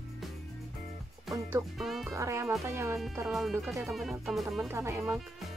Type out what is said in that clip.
Untuk ke area mata jangan terlalu dekat ya teman-teman, karena emang